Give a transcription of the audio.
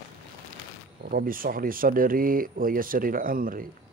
Rabbi shrah li sadri wa yassir li amri.